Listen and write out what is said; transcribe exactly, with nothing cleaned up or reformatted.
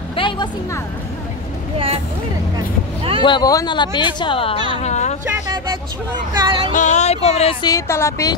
Ve y vos sin nada. La turca. Huevona la picha, va. Ajá. Chata de chuca. Ay, pobrecita la picha.